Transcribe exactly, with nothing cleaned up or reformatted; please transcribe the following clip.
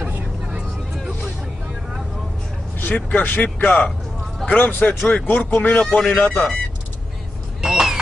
Шипка, шипка, гръм се чуй, Гурко мина планината.